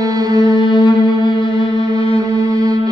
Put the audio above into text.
(no speech)